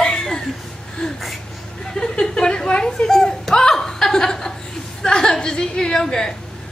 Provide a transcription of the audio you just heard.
Why does he do it? Oh! Stop, just eat your yogurt.